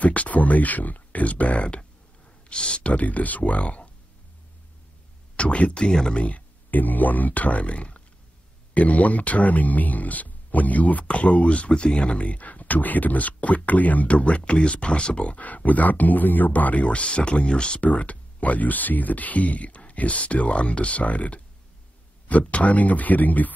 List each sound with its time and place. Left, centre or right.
0.0 s speech: left
2.5 s speech: left
2.9 s speech: left
5.3 s speech: left
5.9 s speech: centre
6.1 s speech: left
15.3 s speech: left
16.8 s speech: left
17.7 s speech: left
22.5 s speech: left